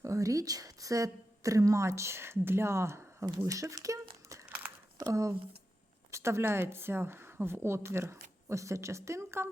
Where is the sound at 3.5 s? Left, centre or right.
Right.